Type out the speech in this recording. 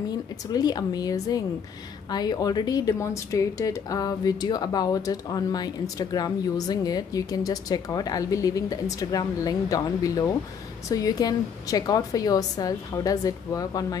Mean, it's really amazing. I already demonstrated a video about it on my Instagram using it. You can just check out. I'll be leaving the Instagram link down below, so you can check out for yourself how does it work on my